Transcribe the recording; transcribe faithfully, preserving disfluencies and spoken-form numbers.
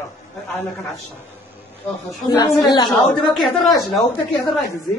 أنا كنعرف الشراب. لا لا. هاو دابا كيهضر راجل، هاو بدا كيهضر راجل. زيد.